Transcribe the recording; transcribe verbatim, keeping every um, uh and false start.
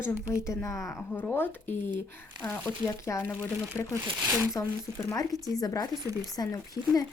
Можемо вийти на город і, от як я наводила приклад в тому самому супермаркеті, забрати собі все необхідне.